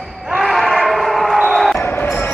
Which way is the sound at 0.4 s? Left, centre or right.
Centre.